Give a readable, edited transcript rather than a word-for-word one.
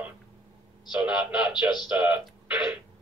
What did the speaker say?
So not just.